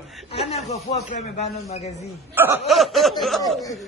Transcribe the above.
Ɛna nkurɔfoɔ frɛ me ba no magazine.